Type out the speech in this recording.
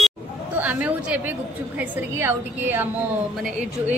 ତ ଆମେ ହଉଛି ଏବେ ଗୁପଚୁପ ଖାଇସାରିକି ଆଉ ଟିକେ ଆମ ମାନେ ଏଇ ଯୋଉ।